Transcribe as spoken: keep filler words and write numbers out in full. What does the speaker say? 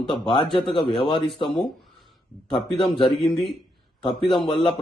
బాధ్యతగా వ్యవహరిస్తాము. తప్పిదం జరిగింది, తప్పిదం వల్ల.